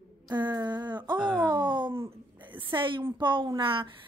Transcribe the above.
O sei un po' una